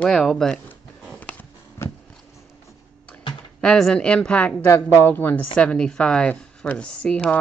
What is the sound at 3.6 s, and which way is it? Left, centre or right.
Speech, centre.